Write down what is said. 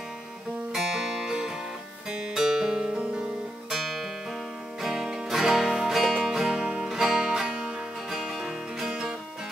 (no speech)